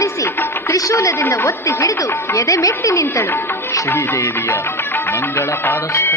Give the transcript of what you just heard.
ತ್ರಿಶೂಲದಿಂದ ಒತ್ತಿ ಹಿಡಿದು ಎದೆ ಮೆಟ್ಟಿ ನಿಂತಳು. ಶ್ರೀದೇವಿಯ ಮಂಗಳ ಪಾದ.